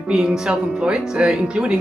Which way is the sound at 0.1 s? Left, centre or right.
Centre.